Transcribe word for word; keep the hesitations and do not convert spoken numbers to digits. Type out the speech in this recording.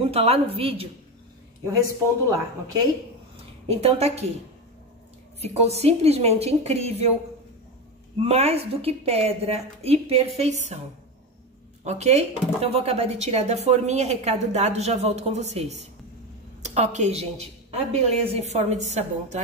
Lá no vídeo, eu respondo lá, ok? Então tá aqui. Ficou simplesmente incrível, mais do que pedra e perfeição, ok? Então vou acabar de tirar da forminha, recado dado, já volto com vocês. Ok, gente, a beleza em forma de sabão, tá?